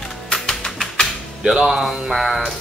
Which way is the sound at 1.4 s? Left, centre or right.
Centre.